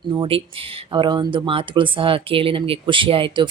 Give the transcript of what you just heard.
ನೋಡಿ ಅವರ ಒಂದು ಮಾತುಗಳು ಸಹ ಕೇಳಿ ನಮಗೆ ಖುಷಿ ಆಯಿತು.